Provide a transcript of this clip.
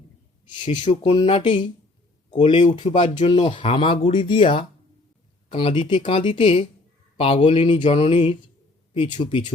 শিশুকন্যাটি কোলে উঠিবার জন্য হামাগুড়ি দিয়া কাঁদিতে কাঁদিতে পাগলিনী জননীর পিছু পিছু।